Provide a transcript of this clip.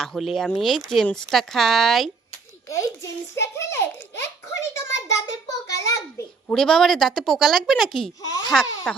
তাহলে আমি এই জেমসটা খাই। এই জেমসটা খেলে এক্ষুনি তোমার দাঁতে পোকা লাগবে। ওরে বাবারে, দাঁতে পোকা লাগবে নাকি? হ্যাঁ। থাক।